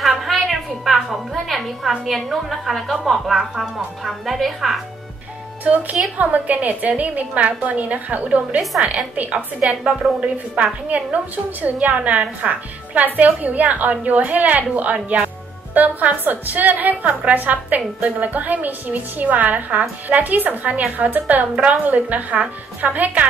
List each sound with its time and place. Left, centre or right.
0.0 s a woman's voice: centre
5.6 s a woman's voice: right